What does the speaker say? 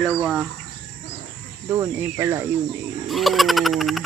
Dalawa. Doon, ayun pala, yun, ayun.